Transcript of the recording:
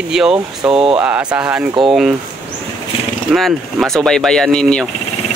Video. So aasahan kong man masubaybayan ninyo.